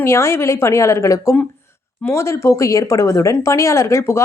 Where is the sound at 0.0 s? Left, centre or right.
Left.